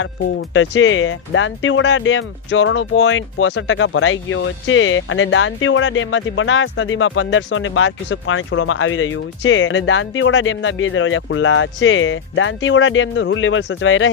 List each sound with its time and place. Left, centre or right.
0.5 s speech: left